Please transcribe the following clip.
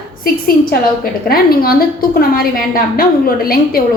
6 inch அளவுக்கு எடுக்கிறேன். நீங்கள் வந்து தூக்குன மாதிரி வேண்டாம் அப்படின்னா உங்களோட லென்த் எவ்வளோ